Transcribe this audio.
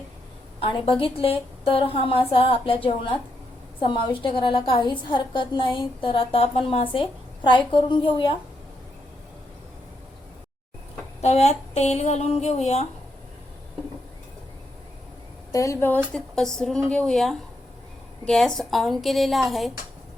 आणि बघितले तर हा मासा आपल्या जेवणात समाविष्ट करायला काहीच हरकत नाही. तर आता आपण मासे फ्राय करून घेऊया. तव्यात तेल घालून घेऊया. तेल व्यवस्थित पसरून घेऊया. गॅस ऑन केलेला आहे.